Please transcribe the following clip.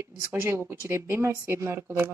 descongelou, que eu tirei bem mais cedo na hora que eu levantei.